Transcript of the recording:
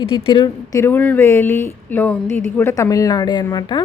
ఇది తిరువుల్వేలిలో ఉంది. ఇది కూడా తమిళనాడే అనమాట.